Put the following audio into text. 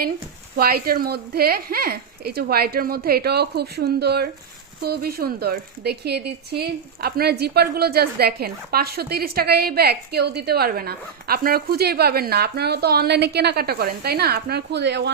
হোয়াইটের মধ্যে, হ্যাঁ, এই যে হোয়াইটের মধ্যে এটাও খুব সুন্দর, খুবই সুন্দর। দেখিয়ে দিচ্ছি, আপনারা জিপারগুলো জাস্ট দেখেন। 530 টাকায় এই ব্যাগ কেউ দিতে পারবে না, আপনারা খুঁজেই পাবেন না। আপনারা তো অনলাইনে কেনাকাটা করেন, তাই না? আপনারা খুঁজে।